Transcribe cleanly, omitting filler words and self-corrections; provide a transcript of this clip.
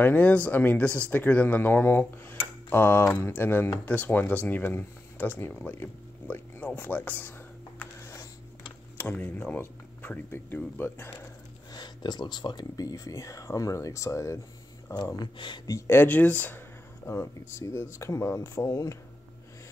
Is, I mean, this is thicker than the normal, and then this one doesn't even let you, like, no flex. I mean, I'm a pretty big dude, but this looks fucking beefy. I'm really excited. The edges, I don't know if you can see this. Come on, phone.